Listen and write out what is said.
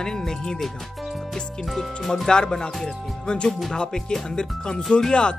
नहीं देगा, आपकी स्किन को चमकदार बना के रखेगा। जो बुढ़ापे के अंदर कमजोरियां।